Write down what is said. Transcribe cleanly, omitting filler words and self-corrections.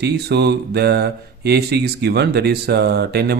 So the AST is given, that is 10